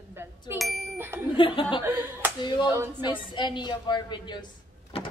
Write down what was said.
Bell. So you won't miss any of our videos.